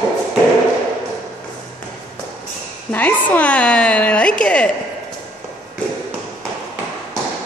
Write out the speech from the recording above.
Nice one. I like it.